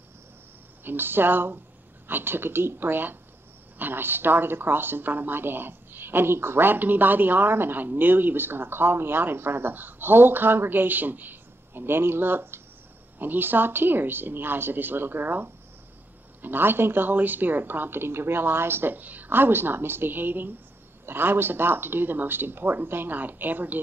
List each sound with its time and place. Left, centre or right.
0.8 s a woman's voice: right